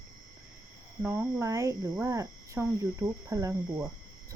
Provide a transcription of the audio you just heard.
น้องไลท์หรือว่าช่อง YouTube พลังบวก